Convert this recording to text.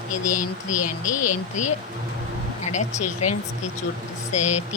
ఇది ఎంట్రీ అండి. ఎంట్రీ అక్కడ చిల్డ్రన్స్ కి.